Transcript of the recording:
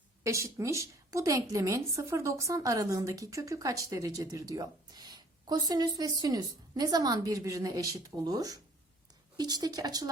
Eşitmiş. Bu denklemin 0-90 aralığındaki kökü kaç derecedir diyor. Kosinüs ve sinüs ne zaman birbirine eşit olur? İçteki açılar.